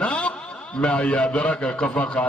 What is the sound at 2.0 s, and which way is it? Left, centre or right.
Speech, left.